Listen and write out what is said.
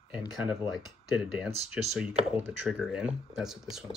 and kind of like did a dance just so you could hold the trigger in. That's what this one's.